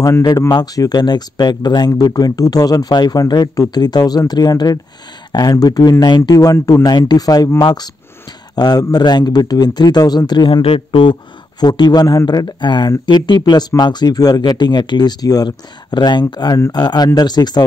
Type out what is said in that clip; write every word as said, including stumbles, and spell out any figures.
hundred marks, you can expect rank between two thousand five hundred to three thousand three hundred, and between ninety-one to ninety-five marks, uh, rank between three thousand three hundred to forty-one hundred, and eighty plus marks if you are getting at least your rank and, uh, under six thousand.